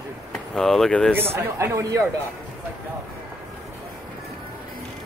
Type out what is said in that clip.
Oh, look at this. I know an ER doc.